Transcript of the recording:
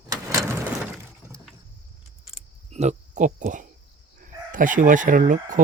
꼽고 다시 와셔를 넣고.